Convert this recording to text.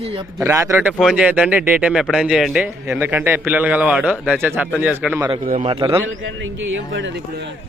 రాత్రి ఉంటే ఫోన్ చేయొద్దండి, డే టైం ఎప్పుడైనా చేయండి. ఎందుకంటే పిల్లలు గలవాడు, దయచేసి అర్థం చేసుకోండి. మరొక మాట్లాడదాం. ఇంకా ఏం పడదు ఇప్పుడు.